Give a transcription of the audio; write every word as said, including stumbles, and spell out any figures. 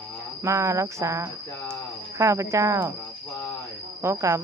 มารักษา ข้าพเจ้า ข้าพเจ้า กราบไหว้ ขอกราบ